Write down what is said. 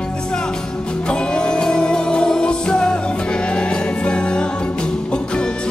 C'est ça. On se fait au quotidien.